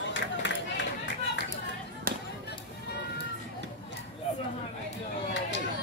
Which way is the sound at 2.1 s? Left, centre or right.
Right.